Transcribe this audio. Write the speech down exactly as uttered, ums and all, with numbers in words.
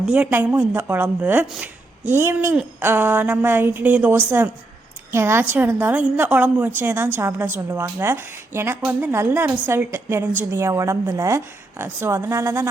மதிய டைமும் இந்த குழம்பு. ஈவினிங் நம்ம இட்லி தோசை ஏதாச்சும் இருந்தாலும் இந்த குழம்பு வச்சே தான் சாப்பிட சொல்லுவாங்க. எனக்கு வந்து நல்ல ரிசல்ட் தெரிஞ்சுது என் உடம்புல. ஸோ அதனால தான்.